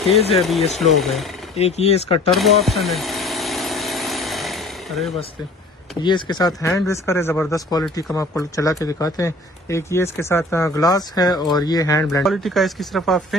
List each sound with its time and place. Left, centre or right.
0.4 s speech: centre
1.6 s speech: centre
2.3 s engine: centre
6.0 s speech: centre